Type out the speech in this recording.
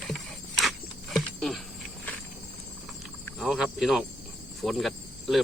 เอาครับพี่น้อง ฝนก็เริ่ม